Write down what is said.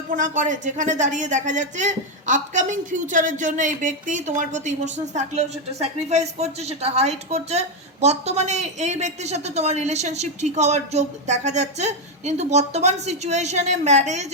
কল্পনা করে, যেখানে দাঁড়িয়ে দেখা যাচ্ছে আপকামিং ফিউচারের জন্য এই ব্যক্তি তোমার প্রতি ইমোশনস থাকলেও সেটা স্যাক্রিফাইস করছে, সেটা হাইড করছে। বর্তমানে এই ব্যক্তির সাথে তোমার রিলেশনশিপ ঠিক হওয়ার যোগ দেখা যাচ্ছে, কিন্তু বর্তমান সিচুয়েশনে ম্যারেজ।